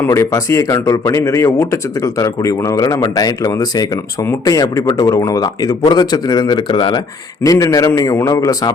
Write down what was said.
நம்மளுடைய பசியை கண்ட்ரோல் பண்ணி நிறைய ஊட்டச்சத்துக்கள் தரக்கூடிய உணவுகளை நம்ம டயட்டில் வந்து சேர்க்கணும். ஸோ முட்டை அப்படிப்பட்ட ஒரு உணவு தான். இது புரதச்சத்து நிறைந்து இருக்கிறதால நீண்ட நேரம் நீங்கள் உணவுகளை